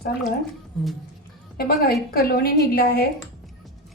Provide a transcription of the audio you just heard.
चालू आहे. हे बघा, इतकं लोणी निघलं आहे.